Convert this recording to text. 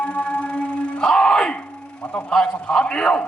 ตาย มันต้องตายสถานเดียว